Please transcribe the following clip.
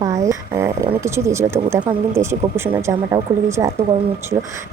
পায়ে অনেক কিছু দিয়েছিলো। তো দেখো আমি কিন্তু এসে গোপুসোনার জামাটাও খুলে দিয়েছি, এত গরম হচ্ছিলো।